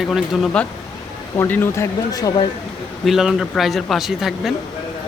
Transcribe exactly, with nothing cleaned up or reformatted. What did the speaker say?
অনেক ধন্যবাদ। কন্টিনিউ থাকবেন সবাই, বিল্লাল এন্টারপ্রাইজের পাশেই থাকবেন।